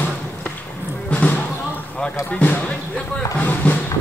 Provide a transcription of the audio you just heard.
A la capilla.